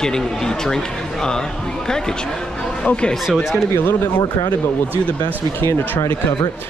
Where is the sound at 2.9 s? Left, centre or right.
Left.